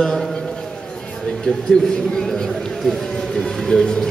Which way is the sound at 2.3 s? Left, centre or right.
Centre.